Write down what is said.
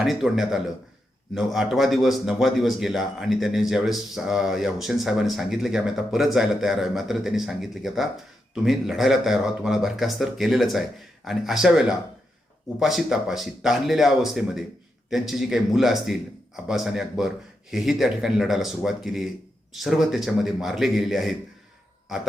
पाणी तोडण्यात आलं. आठवा दिवस, नववा दिवस गेला आणि त्यांनी ज्यावेळेस या हुसेन साहेबांनी सांगितलं की आम्ही आता परत जायला तयार आहे, मात्र त्यांनी सांगितलं की आता तुम्ही लढायला तयार व्हा, तुम्हाला बरखास्त तर केलेलंच आहे. आणि अशा वेळेला उपाशी तापाशी ताणलेल्या अवस्थेमध्ये त्यांची जी काही मुलं असतील, अब्बास आणि अकबर, हेही त्या ठिकाणी लढायला सुरुवात केली. सर्व त्याच्यामध्ये मारले गेलेले आहेत. आता.